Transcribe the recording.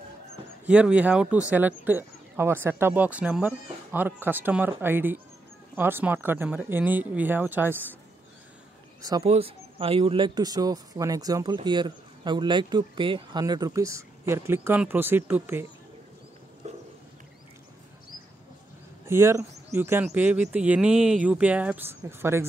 Here we have to select our set-top box number or customer ID or smart card number, any we have choice. Suppose I would like to show one example. Here I would like to pay 100 rupees. Here click on proceed to pay. Here you can pay with any UPI apps. For example,